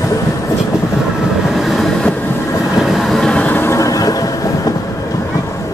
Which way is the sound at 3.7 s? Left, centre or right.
Left.